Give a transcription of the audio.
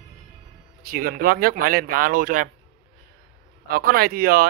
Chỉ cần các bác nhấc máy lên và alo cho em. Con này thì